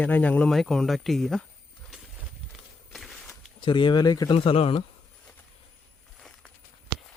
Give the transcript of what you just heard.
ഞങ്ങളുമായി കോൺടാക്റ്റ് ചെയ്യുക. ചെറിയ വിലയിൽ കിട്ടുന്ന സ്ഥലമാണ്.